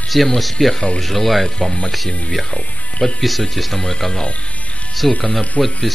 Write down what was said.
Всем успехов желает вам Максим Вехов. Подписывайтесь на мой канал. Ссылка на подпись.